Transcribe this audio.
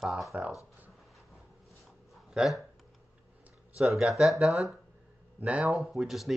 5 thousandths. Okay, so got that done. Now we just need